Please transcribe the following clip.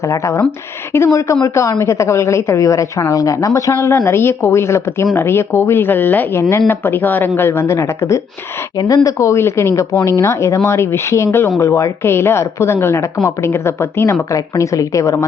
கலாட்டா வரும். இது முழுக்க முழுக்க ஆன்மீக தகவல்களை தழுவி வர சேனலுங்க. நம்ம சேனலில் நிறைய கோவில்களை பற்றியும் நிறைய கோவில்களில் என்னென்ன பரிகாரங்கள் வந்து நடக்குது, எந்தெந்த கோவிலுக்கு நீங்கள் போனீங்கன்னா எதை மாதிரி விஷயங்கள் உங்கள் வாழ்க்கையில் அற்புதங்கள் நடக்கும் அப்படிங்கிறத பற்றி நம்ம கலெக்ட் பண்ணி சொல்லிக்கிட்டே வரோம்.